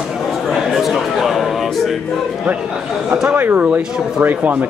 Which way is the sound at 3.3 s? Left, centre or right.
Right.